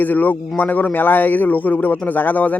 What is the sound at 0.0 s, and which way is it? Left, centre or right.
A man's voice, left.